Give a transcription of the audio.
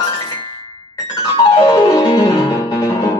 (no speech)